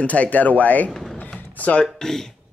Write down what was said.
Take that away. So.